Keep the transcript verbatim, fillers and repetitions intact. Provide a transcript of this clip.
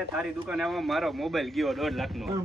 તારી દુકાને આવવા મારો મોબાઈલ ગયો દોઢ લાખ નો.